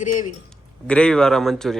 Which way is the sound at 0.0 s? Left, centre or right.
Left.